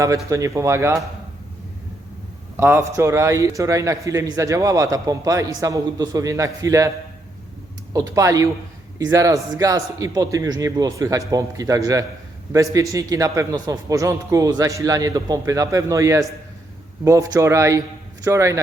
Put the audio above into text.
Nawet to nie pomaga. A wczoraj na chwilę mi zadziałała ta pompa i samochód dosłownie na chwilę odpalił i zaraz zgasł i po tym już nie było słychać pompki, także bezpieczniki na pewno są w porządku, zasilanie do pompy na pewno jest, bo wczoraj na